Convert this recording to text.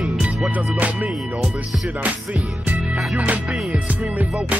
What does it all mean, all this shit I'm seeing? Human beings screaming vocal.